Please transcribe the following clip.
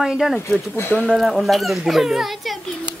മൈൻഡാണ്. വെച്ച് പുട്ട് ഉണ്ടാക്കി തരത്തില്ലല്ലോ.